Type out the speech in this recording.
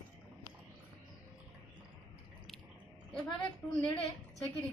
এভাবে একটু নেড়ে ছেঁকে নিতে।